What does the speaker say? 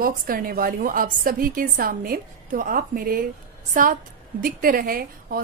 Box करने वाली हूँ आप सभी के सामने, तो आप मेरे साथ दिखते रहे और।